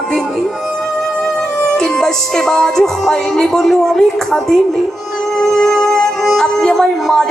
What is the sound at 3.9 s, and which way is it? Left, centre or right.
Speech, centre.